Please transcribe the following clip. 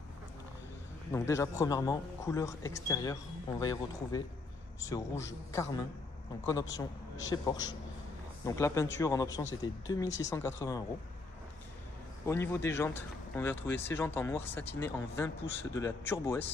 Donc déjà, premièrement, couleur extérieure, on va y retrouver ce rouge carmin, donc en option chez Porsche. Donc la peinture en option, c'était 2680 €. Au niveau des jantes, on va retrouver ces jantes en noir satiné en 20 pouces de la Turbo S.